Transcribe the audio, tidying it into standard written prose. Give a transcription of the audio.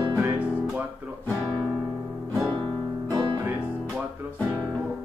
3, 4, 5, 1, 2, 3, 4, 5.